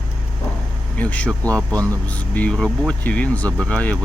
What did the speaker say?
Якщо клапан в збій в роботі, він забирає.